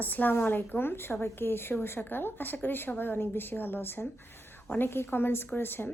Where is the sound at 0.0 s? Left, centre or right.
Left.